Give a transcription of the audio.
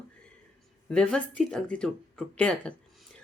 व्यवस्थित अगदी तुटले जातात.